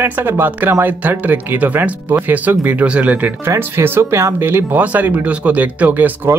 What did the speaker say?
Friends अगर बात करें हमारी थर्ड ट्रिक की, तो फ्रेंड्स वो फेसबुक वीडियो से रिलेटेड। फ्रेंड्स फेसबुक पे आप डेली बहुत सारी वीडियोस को देखते होगे, स्क्रॉल।